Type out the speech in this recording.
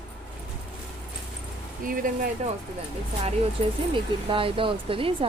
ఈ విధంగా అయితే వస్తుందండి. శారీ వచ్చేసి మీకు ఇట్లా అయితే వస్తుంది.